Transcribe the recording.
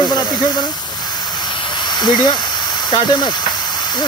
बना, पीछे बना वीडियो, काटे मत।